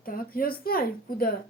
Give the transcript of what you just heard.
Так, я знаю куда.